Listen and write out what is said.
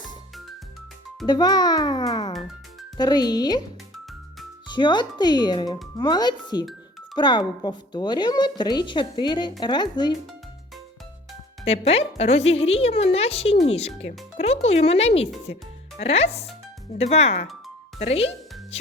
Два, три, чотири. Молодці. Вправу повторюємо 3-4 рази. Тепер розігріємо наші ніжки. Крокуємо на місці. Раз, два, три,